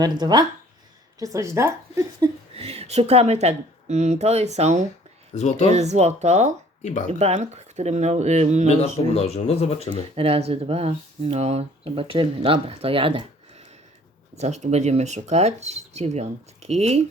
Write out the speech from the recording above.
Numer 2. Czy coś da? Szukamy tak. To są Złoto złoto i bank. Bank, który By nam mnoży pomnożył. No zobaczymy. Razy dwa. No, zobaczymy. Dobra, to jadę. Coś tu będziemy szukać. Dziewiątki.